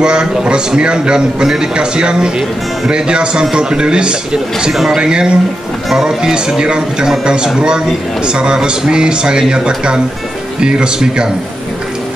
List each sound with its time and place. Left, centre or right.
0.0 s a man's voice: right